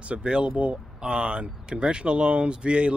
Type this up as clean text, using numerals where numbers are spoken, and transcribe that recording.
It's available on conventional loans, VA